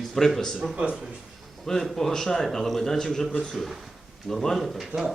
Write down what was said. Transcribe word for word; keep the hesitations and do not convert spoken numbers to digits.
Приписи. Прописуєш. Ви погашаєте, але майданчик вже працює. Нормально так? Так.